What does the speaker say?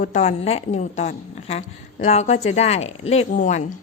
ตอนและนิวตรอนนะคะ เราก็จะได้เลขมวล